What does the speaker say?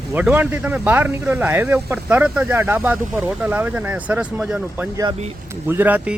વઢવાણથી તમે બહાર નીકળો એટલે હાઈવે ઉપર તરત જ આ ડાબા હાથ ઉપર હોટલ આવે છે ને અહીંયા સરસ મજાનું પંજાબી, ગુજરાતી.